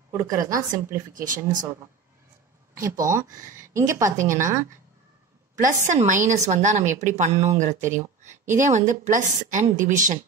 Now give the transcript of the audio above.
கொடுக்கறது தான் சிம்பிளிஃபிகேஷன் சொல்கிறோம். இப்போ இங்கே பார்த்தீங்கன்னா plus and minus வந்தால் நம்ம எப்படி பண்ணணுங்கிறது தெரியும். இதே வந்து plus and division.